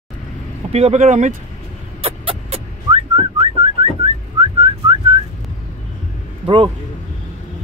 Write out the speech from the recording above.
पप्पी कहाँ पे कर अमित? ब्रो।